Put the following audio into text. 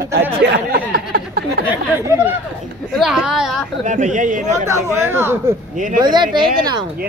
अच्छा। अरे हाँ यार। भैया ये ना करने के, ये ना बजट है इतना। ये।